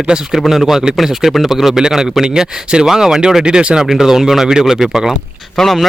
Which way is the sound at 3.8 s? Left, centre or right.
Centre.